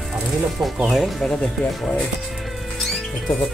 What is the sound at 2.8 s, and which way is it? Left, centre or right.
Music, centre.